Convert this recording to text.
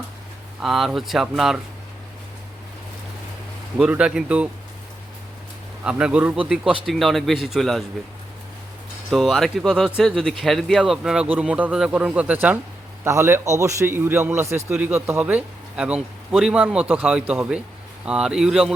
আর হচ্ছে আপনার গরুটা কিন্তু আপনার গরুর প্রতি কস্টিংটা অনেক বেশি চলে আসবে। তো আরেকটি কথা হচ্ছে, যদি খ্যার দিয়ে আপনারা গরু মোটা তাজাকরণ করতে চান তাহলে অবশ্যই ইউরিয়া মোলাসেস তৈরি করতে হবে এবং পরিমাণ মতো খাওয়াইতে হবে। আর ইউরিয়া।